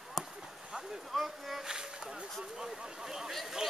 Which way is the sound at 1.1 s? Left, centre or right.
Centre.